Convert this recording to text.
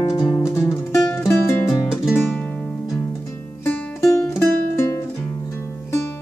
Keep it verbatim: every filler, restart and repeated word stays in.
(no speech)